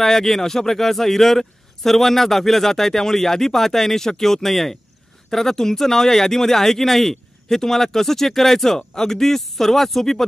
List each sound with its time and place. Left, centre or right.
0.0 s speech: centre